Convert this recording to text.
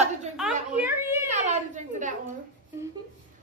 I'm curious. You're not allowed to drink to that one.